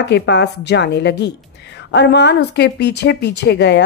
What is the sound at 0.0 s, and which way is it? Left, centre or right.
A woman's voice, left.